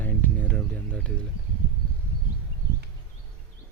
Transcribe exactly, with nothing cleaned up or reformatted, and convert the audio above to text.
நேரு அப்படி அந்த இதில்.